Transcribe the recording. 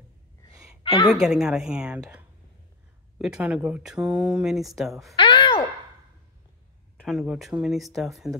And we're getting out of hand. We're trying to grow too many stuff. Ow! Trying to grow too many stuff in the